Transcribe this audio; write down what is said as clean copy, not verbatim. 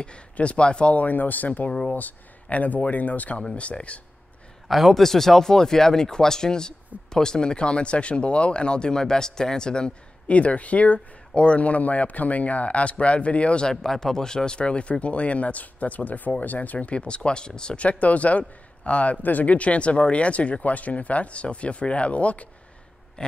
Just by following those simple rules and avoiding those common mistakes. I hope this was helpful. If you have any questions, post them in the comment section below, and I'll do my best to answer them either here or in one of my upcoming Ask Brad videos. I publish those fairly frequently, and that's what they're for, is answering people's questions. So check those out. There's a good chance I've already answered your question, in fact, so feel free to have a look.